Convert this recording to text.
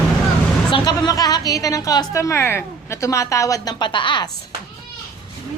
Saan ka pa makakakita ng customer na tumatawad ng pataas?